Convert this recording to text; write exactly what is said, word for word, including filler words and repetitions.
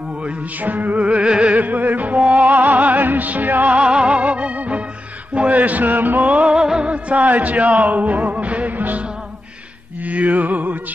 我已学会欢笑，为什么再叫我悲伤？有。